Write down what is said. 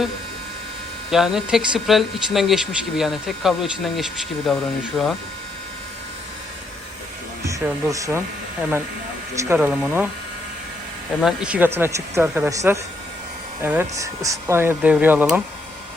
Yani tek spiral içinden geçmiş gibi, yani tek kablo içinden geçmiş gibi davranıyor şu an. Şöyle dursun. Hemen çıkaralım onu. Hemen iki katına çıktı arkadaşlar. Evet, ısıtmayı devreye alalım.